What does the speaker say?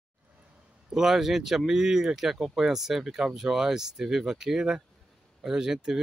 Olá, gente amiga que acompanha sempre Cabo Joás, TV Vaqueira. Olha, a gente TV.